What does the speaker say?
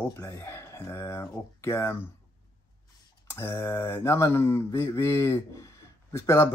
Powerplay. Och nej men vi spelar.